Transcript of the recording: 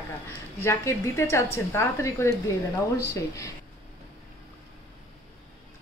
যাকে দিতে চাচ্ছেন তাড়াতাড়ি করে দিয়ে দেন অবশ্যই।